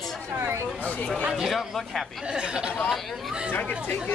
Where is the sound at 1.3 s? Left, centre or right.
Centre.